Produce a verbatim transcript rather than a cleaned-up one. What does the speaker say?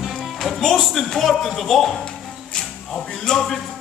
But most important of all, our beloved.